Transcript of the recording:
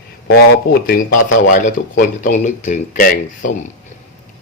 พอพูดถึงปลาสวายแล้วทุกคนจะต้องนึกถึงแกงส้ม